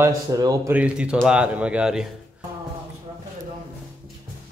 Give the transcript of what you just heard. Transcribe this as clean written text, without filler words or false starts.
Essere o per il titolare magari. No, sarà per le donne.